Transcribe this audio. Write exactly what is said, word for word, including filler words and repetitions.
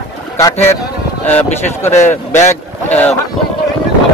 কাঠের বিশেষ করে ব্যাগ।